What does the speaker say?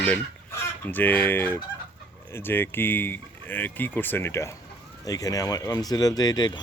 বললেন যে যে কি কি করছেন এটা এইখানে। আমি ছিলাম যে এটা।